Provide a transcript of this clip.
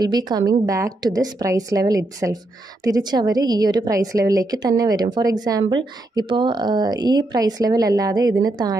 Be coming back to this price level itself. തിരിച്ചവർ ഈ ഒരു price ലെവലിലേക്ക് തന്നെ വരും. ഫോർ എക്സാമ്പിൾ, ഇപ്പോൾ ഈ പ്രൈസ് ലെവൽ അല്ലാതെ ഇതിന് താഴെ.